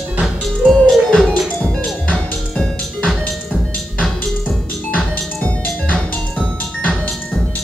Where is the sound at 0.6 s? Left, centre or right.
Centre.